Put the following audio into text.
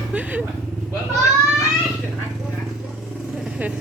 เบิ่ง